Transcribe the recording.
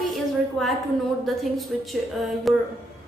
Is required to note the things which your